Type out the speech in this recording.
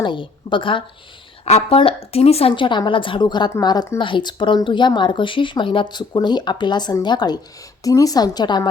नाही. बघा, आपण तिन्ही सांजच्या टायमाला झाडू घरात मारत नाहीच, परंतु या मार्गशीर्ष महिन्यात चुकूनही आपल्याला संध्याकाळी तिन्ही सांजच्या टायमाला.